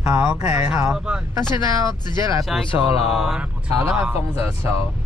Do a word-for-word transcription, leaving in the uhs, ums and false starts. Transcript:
好，OK，好。那现在要直接来补抽喽。好，那换丰泽抽。